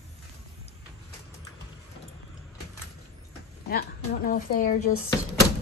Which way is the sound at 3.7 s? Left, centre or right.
Left.